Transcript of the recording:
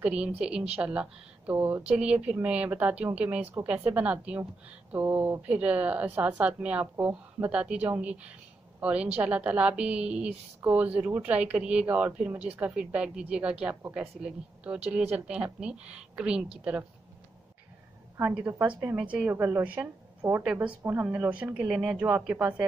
Cream से इंशाल्लाह। तो चलिए फिर मैं बताती हूँ कि मैं इसको कैसे बनाती हूँ, तो फिर साथ साथ मैं आपको बताती जाऊँगी और इंशाल्लाह ताला आप भी इसको ज़रूर ट्राई करिएगा और फिर मुझे इसका फ़ीडबैक दीजिएगा कि आपको कैसी लगी। तो चलिए चलते हैं अपनी क्रीम की तरफ। हाँ जी, तो फर्स्ट पे हमें चाहिए होगा लोशन। 4 टेबल स्पून हमने लोशन के लेने हैं, जो आपके पास।